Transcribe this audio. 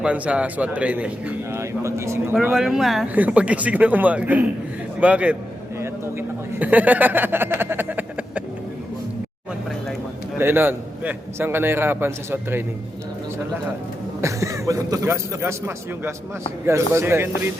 Sa SWAT training? Yung paggising ng Walwal mo ah. Pagising ng umaga. Bakit? Eh, antukin ako eh. Lemon, pre, lemon. Lennon, saan ka nahirapan sa SWAT training? Sa lahat. Gas mask yung gas mask. Gas mask na. Second reading.